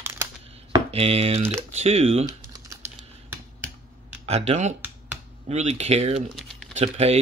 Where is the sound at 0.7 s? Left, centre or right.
Right.